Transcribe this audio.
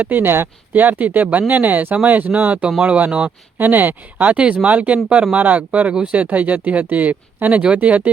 હતી ને ત્યારથી તે બંનેને સમય જ ન હતો મળવાનો અને આથી જ માલકીન પર મારા પર ગુસ્સે થઈ જતી હતી અને જોતી હતી.